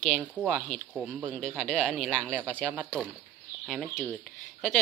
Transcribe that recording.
แกงคั่วเห็ดขมเบิ่งเด้อค่ะเด้อ อันนี้ล้างแล้วก็สิเอามาต้มให้มันจืด เขาเจ้า